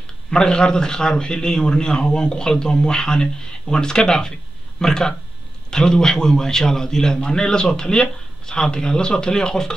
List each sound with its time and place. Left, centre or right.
0.3 s a man's voice: left